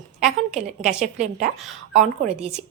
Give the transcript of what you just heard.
এখন গ্যাসের ফ্লেমটা অন করে দিয়েছি।